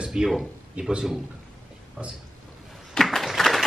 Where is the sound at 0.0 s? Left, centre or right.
Centre.